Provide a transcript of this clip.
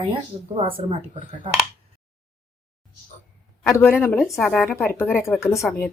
നമുക്ക് വാസർ മാറ്റി കൊടുക്കാം കേട്ടോ. അതുപോലെ നമ്മൾ സാധാരണ പരിപ്പ് കറിയൊക്കെ വെക്കുന്ന സമയത്ത്.